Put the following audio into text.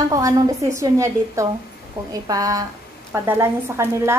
Kung anong desisyon niya dito. Kung ipapadala niya sa kanila.